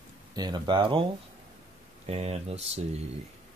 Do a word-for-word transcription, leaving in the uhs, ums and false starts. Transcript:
In a battle, and let's see.